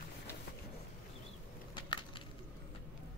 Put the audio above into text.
(no speech)